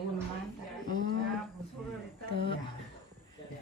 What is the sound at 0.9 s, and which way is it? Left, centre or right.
Speech, centre.